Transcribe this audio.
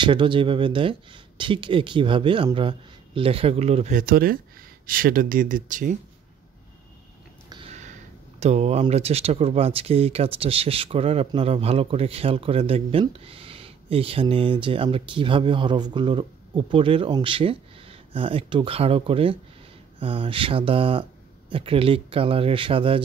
Shadow যেভাবে দেয় ঠিক একইভাবে আমরা লেখাগুলোর ভেতরে শ্যাডো দিয়ে দিচ্ছি। তো আমরা চেষ্টা করব আজকে এই কাজটা শেষ করার। আপনারা ভালো করে খেয়াল করে দেখবেন এইখানে যে আমরা কিভাবে হরফগুলোর উপরের অংশে একটু গাঢ় করে সাদা অ্যাক্রিলিক কালারের সাদা।